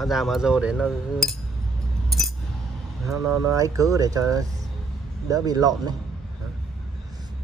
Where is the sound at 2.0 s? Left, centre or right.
Centre.